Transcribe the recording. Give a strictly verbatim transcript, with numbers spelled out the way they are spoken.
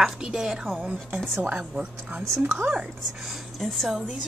Crafty day at home, and so I worked on some cards. And so these